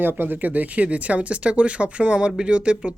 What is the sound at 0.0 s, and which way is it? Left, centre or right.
Speech, right.